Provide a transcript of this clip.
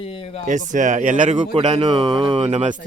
S, ಎಲ್ಲರಿಗೂ ಕೂಡ ನಮಸ್ತೆ.